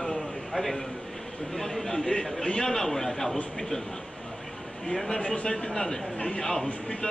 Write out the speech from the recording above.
એ અહીંયાના વડા છે, આ હોસ્પિટલના, પીએનઆર સોસાયટીના નહીં, અહીં આ હોસ્પિટલ.